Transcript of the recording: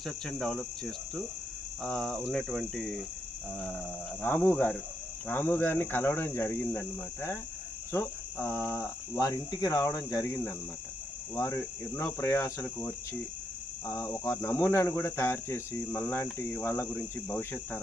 Research and develop చేస్తూ ఉన్నటువంటి రాము గారిని కలవడం జరిగిందనమాట. సో వారింటికి రావడం జరిగిందనమాట. వారు ఎన్నో ప్రయాసాలు కోర్చి ఒక నమూనాను కూడా తయారు చేసి మనలాంటి వాళ్ళ గురించి భవిష్యత్.